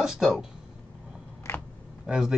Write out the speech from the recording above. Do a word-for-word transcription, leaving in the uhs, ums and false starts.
Gusto as the